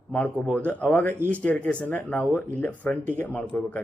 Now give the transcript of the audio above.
ಮಾಡ್ಕೋಬಹುದು. ಅವಾಗ ಈ ಸ್ಟೇರ್ ಕೇಸನ್ನು ನಾವು ಇಲ್ಲಿ ಫ್ರಂಟಿಗೆ ಮಾಡ್ಕೋಬೇಕಾಗ್ತದೆ.